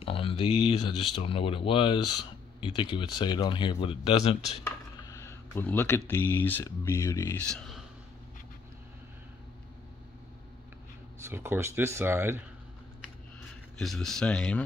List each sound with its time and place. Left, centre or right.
0.0 s speech: left
4.6 s speech: centre
11.2 s speech: centre
13.7 s speech: centre